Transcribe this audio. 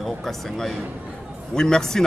Okase ngai. Oui, merci.